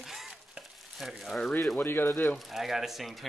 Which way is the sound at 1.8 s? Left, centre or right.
Left.